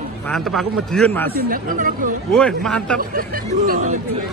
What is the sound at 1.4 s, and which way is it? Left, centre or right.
Speech, right.